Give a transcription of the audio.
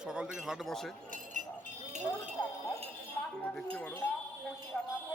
সকাল থেকে হাট বসে, তোমরা দেখতে পারো।